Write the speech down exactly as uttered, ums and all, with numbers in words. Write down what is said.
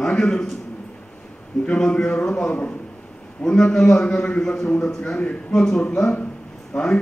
నాకే తెలుసు, ముఖ్యమంత్రి గారు కూడా బాధపడుతుంది. ఉన్న కల్లా అధికారుల నిర్లక్ష్యం ఉండొచ్చు, కానీ ఎక్కువ చోట్ల స్థానిక.